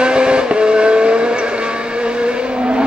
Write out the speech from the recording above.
(no speech)